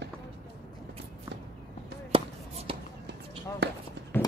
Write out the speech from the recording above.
4.